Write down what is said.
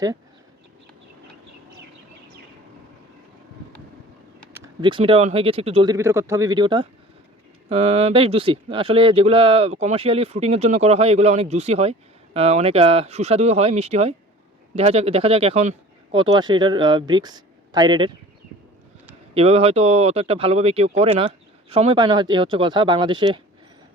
Bricks metre on হয়ে গেছে, একটু জলদির ভিতরে করতে হবে ভিডিওটা। বেশ জুসি আসলে, যেগুলো কমার্শিয়ালি ফ্রুটিংয়ের জন্য করা হয় এগুলো অনেক জুসি হয়, অনেক সুস্বাদু হয়, মিষ্টি হয়। দেখা যাক এখন কত আসে এটার ব্রিক্স থাইরয়েডের। এভাবে হয়তো অত একটা ভালোভাবে কেউ করে না, সময় পায় না, এ হচ্ছে কথা। বাংলাদেশে।